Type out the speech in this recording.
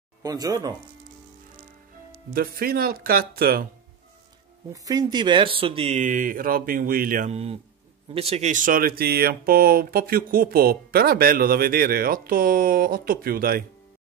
Buongiorno. The Final Cut, un film diverso di Robin Williams, invece che i soliti, è un po' più cupo, però è bello da vedere, 8, 8 più, dai.